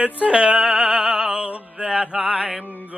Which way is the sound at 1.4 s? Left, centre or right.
Right.